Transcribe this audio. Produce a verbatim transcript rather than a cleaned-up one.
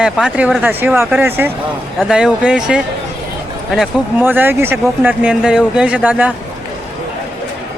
પાંત્રીસ વર્ષ સેવા કરે છે દાદા એવું કહે છે, અને ખૂબ મોજ આવી ગઈ છે ગોપનાથની અંદર એવું કહે છે દાદા.